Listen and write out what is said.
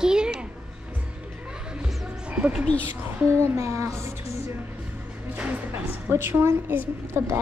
Here. Look at these cool masks. Which one's the best? Which one is the best?